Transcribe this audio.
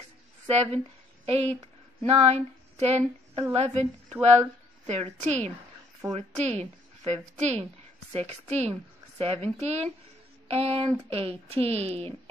7, 8, 9, 10, 11, 12, 13, 14, 15, 16, 17 and 18.